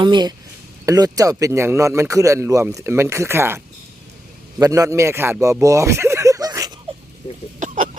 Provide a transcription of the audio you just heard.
แม่ รถเจ้าเป็นหยังน็อตมันคืออันรวม มันคือขาด บัดน็อตแม่ขาดบ่ บ่